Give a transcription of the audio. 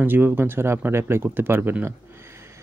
জীববিজ্ঞান ছাড়া আপনারা অ্যাপ্লাই করতে পারবেন না।